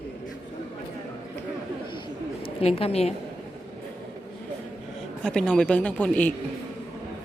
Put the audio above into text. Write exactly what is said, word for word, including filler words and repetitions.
Link come here. พาไปน้องไปเบิ่งทั้งพุ่นอีก